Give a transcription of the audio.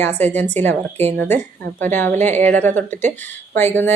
Gas ഏജൻസിയിലാണ് work ചെയ്യുന്നത്. അപ്പോൾ രാവിലെ 7:30 തൊട്ടിട്ട് വൈകുന്നേരം.